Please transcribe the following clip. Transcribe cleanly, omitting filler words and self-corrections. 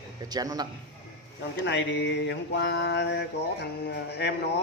Cái chén nó nặng. Còn cái này thì hôm qua có thằng em nó.